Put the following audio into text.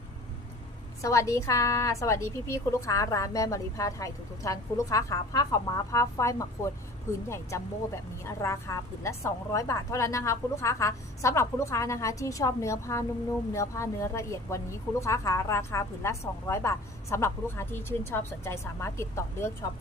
สวัสดีค่ะ สวัสดีพี่ๆคุณลูกค้าร้านแม่มารีผ้าไทยทุกๆท่านคุณลูกค้าขาผ้าขาวม้าผ้าฝ้ายหมักโคนผืนใหญ่จัมโบ้แบบนี้ราคาผืนละ 200 บาทเท่านั้นนะคะ คุณลูกค้าคะสำหรับคุณลูกค้านะคะ ที่ชอบเนื้อผ้านุ่มๆเนื้อผ้าเนื้อละเอียดวันนี้คุณลูกค้าขาราคาผืนละ 200 บาทสำหรับคุณลูกค้าที่ชื่นชอบสนใจสามารถติดต่อเลือกช็อป